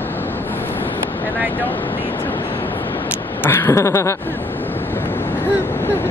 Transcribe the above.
And I don't need to leave.